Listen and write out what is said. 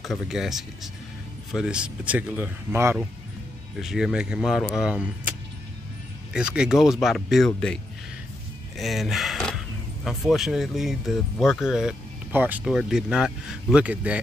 Cover gaskets for this particular model, this year making model. It goes by the build date, and unfortunately the worker at the parts store did not look at that.